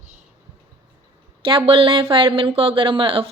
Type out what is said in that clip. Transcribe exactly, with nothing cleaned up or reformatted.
क्या बोलना है फायरमैन को अगर हम?